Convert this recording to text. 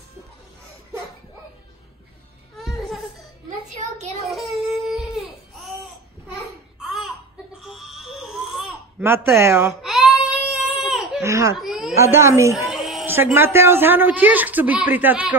Mateo, get away. Mateo. Aha, Adamík. Však Mateo s Hanou tiež chcú byť pri tatkovi.